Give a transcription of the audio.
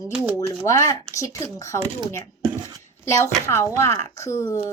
อยู่หรือว่าคิดถึงเขาอยู่เนี่ย แล้วเขาอ่ะคือ